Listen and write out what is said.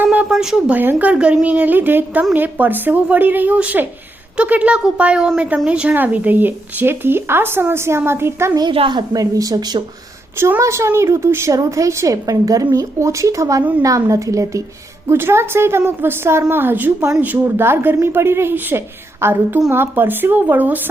આમાં પણ શું ભયંકર ગરમીને લીધે તમને પરસેવો વળી રહ્યો છે? તો કેટલાક ઉપાયો અમે તમને જણાવી દઈએ, જેથી આ સમસ્યામાંથી તમે રાહત મેળવી શકશો. ચોમાસાની ઋતુ શરૂ થઈ છે, પણ ગરમી ઓછી થવાનું નામ નથી લેતી. ગુજરાત સહિત અમુક વિસ્તારમાં હજુ પણ જોરદાર ગરમી પડી રહી છે. આ ઋતુમાં પરસેવો વળવો.